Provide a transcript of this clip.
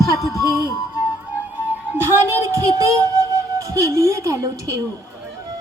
হাত ধেয়ে ধানের খেতে খেলিয়ে গেল ঢেউ।